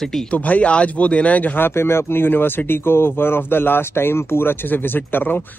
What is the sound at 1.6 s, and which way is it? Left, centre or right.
Speech, left.